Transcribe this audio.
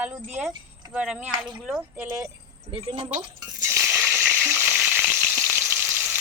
আলু দিয়ে এবার আমি আলুগুলো তেলে ভেজে নেব।